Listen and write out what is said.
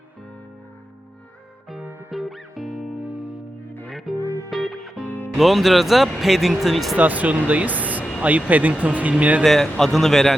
Londra'da Paddington istasyonundayız. Ayı Paddington filmine de adını veren